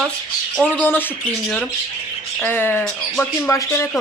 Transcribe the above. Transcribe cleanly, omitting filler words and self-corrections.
Az. Onu da ona şutlayayım diyorum. Bakayım başka ne kalıyor.